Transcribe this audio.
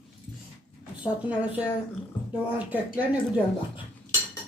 Satın alırsa doğal kekler ne güzel bak.